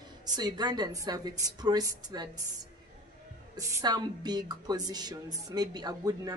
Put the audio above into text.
So Ugandans have expressed that some big positions, maybe a good number.